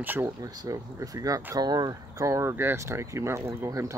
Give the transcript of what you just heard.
Shortly, so if you got car or gas tank, you might want to go ahead and